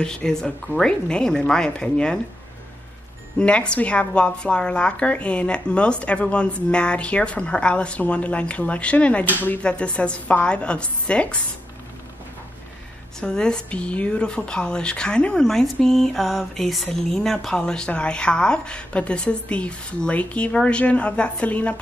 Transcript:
Which is a great name in my opinion. Next, we have Wildflower Lacquer in Most Everyone's Mad Here from her Alice in Wonderland collection, and I do believe that this says 5 of 6. So this beautiful polish kind of reminds me of a Selena polish that I have, but this is the flaky version of that Selena.